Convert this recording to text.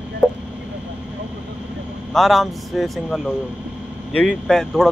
ना आराम से सिंगल लो, ये भी थोड़ा।